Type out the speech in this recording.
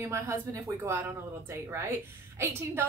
Me and my husband if we go out on a little date, right? $18.